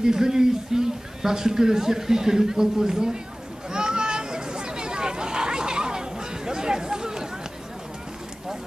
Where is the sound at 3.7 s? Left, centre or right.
Centre.